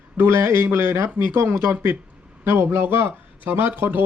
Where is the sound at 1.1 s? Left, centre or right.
Right.